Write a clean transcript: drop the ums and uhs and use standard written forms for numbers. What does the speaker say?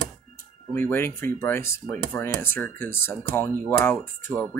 We'll be waiting for you, Bryce. I'm waiting for an answer because I'm calling you out to a